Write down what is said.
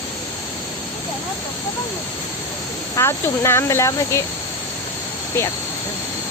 เท้าจุ่มน้ำไปแล้วเมื่อกี้ เปียก